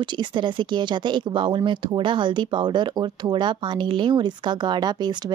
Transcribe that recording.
कुछ इस तरह से किया जाता है। एक बाउल में थोड़ा हल्दी पाउडर और थोड़ा पानी लें और इसका गाढ़ा पेस्ट।